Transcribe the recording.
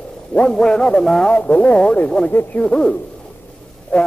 One way or another now, the Lord is going to get you through.